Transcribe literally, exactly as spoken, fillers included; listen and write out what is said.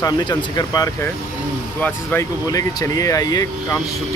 सामने चंद्रशेखर पार्क है, तो आशीष भाई को बोले कि चलिए आइए, काम से छुट्टी।